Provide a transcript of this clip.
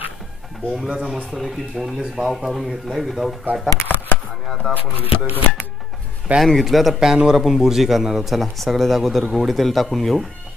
बोंबलाचा मस्तपैकी बोनलेस बाव काढून घेतलाय विदाऊट काटा. आणि आता आपण घेतलं पॅन घेतलं, आता पॅनवर आपण बुर्जी करणार आहोत. चला, सगळ्यात अगोदर गोडे तेल टाकून घेऊ.